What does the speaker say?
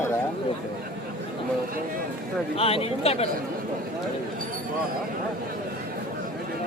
ఆయన ఇంటికాడ పెట్టండి.